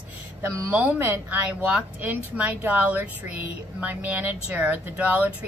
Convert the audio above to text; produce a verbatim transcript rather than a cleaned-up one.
The moment I walked into my Dollar Tree, my manager, the Dollar Tree